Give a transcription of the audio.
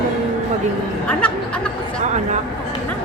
Maging Anak ko siya. Anak.